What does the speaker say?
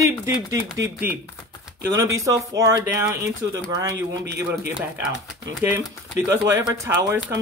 Deep, deep, deep, deep, deep. You're going to be so far down into the ground, you won't be able to get back out, okay? Because whatever tower is coming